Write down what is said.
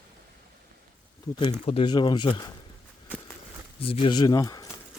Tutaj podejrzewam, że zwierzyna.